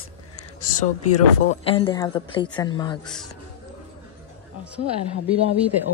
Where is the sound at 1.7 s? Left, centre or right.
Centre.